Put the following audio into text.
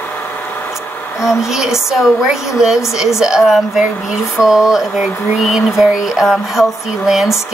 So where he lives is very beautiful, very green, very healthy landscape.